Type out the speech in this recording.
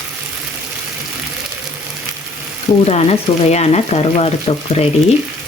சூடான சுவையான கருவாடு தொக்கு ரெடி.